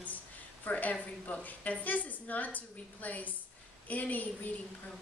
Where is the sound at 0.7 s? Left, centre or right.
Left.